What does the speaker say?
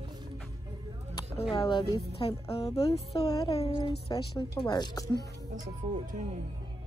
Oh, I love these type of sweaters, especially for work. That's a 14.